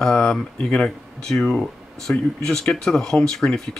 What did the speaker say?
You're gonna do, so you just get to the home screen if you